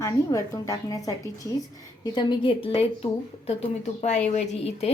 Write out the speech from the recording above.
आणि वरतून टाकण्यासाठी चीज. इथं मी घेतलंय तूप, तर तुम्ही तुपाऐवजी इथे.